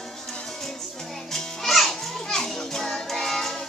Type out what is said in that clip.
Hey! Jingle bells.